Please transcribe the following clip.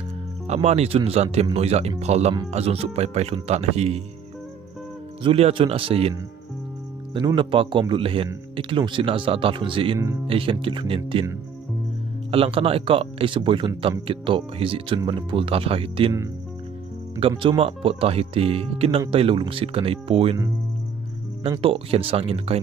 Amani chun jan thim noiya Imphal lam ajon suh paipai lhon tan ahi. Julia chun aseiyin, nanu napa kom lut le hin, ikilungsetna ajah da lhon jeh in eikhen kit lhon intin, alangkhat a ikah eisuboi lhon tam kit toh hijeh chun Manipur dalha hitin, gamchom a pot ta hite, ken nang tailou lungset kanei pon, nang toh khen sangin kahin.